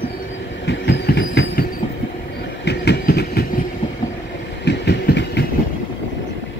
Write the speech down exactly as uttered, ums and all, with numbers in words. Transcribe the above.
(no speech)